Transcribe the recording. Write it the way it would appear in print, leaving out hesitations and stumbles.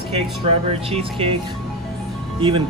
Cake, strawberry cheesecake, even.